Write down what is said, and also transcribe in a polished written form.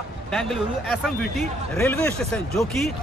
Bengaluru SMVT railway station, जो कि